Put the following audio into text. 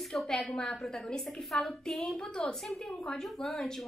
Que eu pego uma protagonista que fala o tempo todo, sempre tem um coadjuvante, um